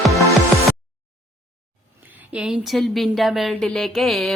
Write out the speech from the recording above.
Angel Binda വേൾഡിലേക്ക്.